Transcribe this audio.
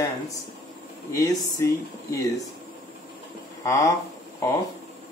Distance AC is half of